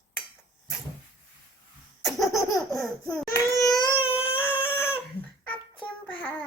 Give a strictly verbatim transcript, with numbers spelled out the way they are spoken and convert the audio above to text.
아침.